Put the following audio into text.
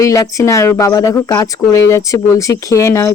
লাগছে না। আর ওর বাবা দেখো কাজ করে যাচ্ছে, বলছি খেয়ে নাও।